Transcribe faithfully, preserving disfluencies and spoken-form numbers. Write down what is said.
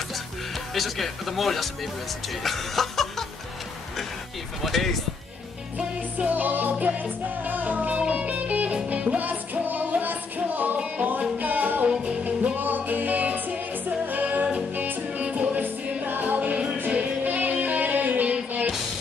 It's just get the more Justin Bieber we listen to. Thank you for watching. Peace. Place all bets now. Last call, last call on how long it takes her to force him out of her dream.